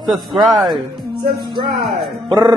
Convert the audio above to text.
Subscribe. Subscribe.